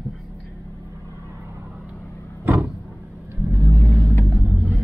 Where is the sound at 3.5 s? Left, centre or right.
Right.